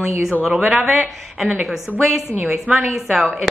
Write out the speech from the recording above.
use a little bit of it, and then it goes to waste and you waste money. So